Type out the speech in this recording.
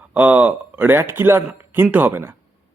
Rat কিলার কিনতে হবে না।